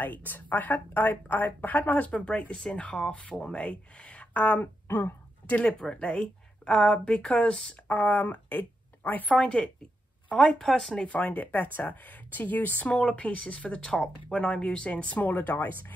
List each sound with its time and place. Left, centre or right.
0.0 s a woman's voice: left
4.3 s speech: left
5.6 s a woman's voice: left
7.9 s speech: left
10.3 s speech: centre
11.1 s speech: left
12.8 s a woman's voice: left
15.2 s speech: left